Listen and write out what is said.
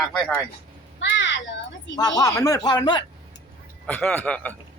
ากไว้ให้ บ้าเหรอมันสิ พ่อพ่อมันมืดพ่อมันมืด